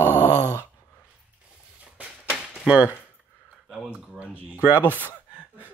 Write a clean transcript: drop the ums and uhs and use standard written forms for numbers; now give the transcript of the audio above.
Murr. That one's grungy. Grab a.